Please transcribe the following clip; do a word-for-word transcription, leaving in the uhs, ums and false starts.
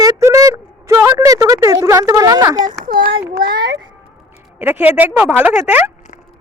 তেঁতুলের চকলেট, তোকে তেঁতুল আনতে পারলাম না। দেখো একবার। এটা খেয়ে দেখবো, ভালো খেতে।